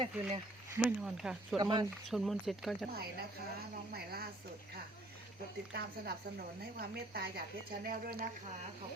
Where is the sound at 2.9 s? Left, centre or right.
Right.